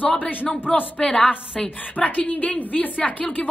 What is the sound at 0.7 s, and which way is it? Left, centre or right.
Speech, centre.